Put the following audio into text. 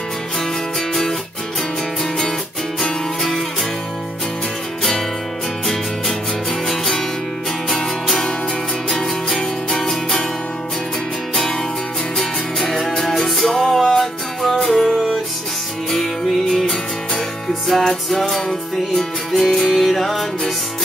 And I don't want the world to see me, 'cause I don't think that they'd understand.